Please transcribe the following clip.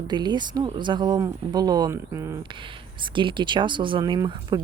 Ліз. Ну, загалом було скільки часу за ним.